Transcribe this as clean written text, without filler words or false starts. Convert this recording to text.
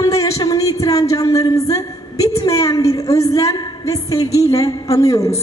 Yaşamını yitiren canlarımızı bitmeyen bir özlem ve sevgiyle anıyoruz.